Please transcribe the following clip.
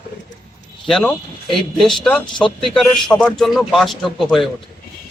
যেন এই দেশটা সত্যিকারের সবার জন্য বাসযোগ্য হয়ে ওঠে।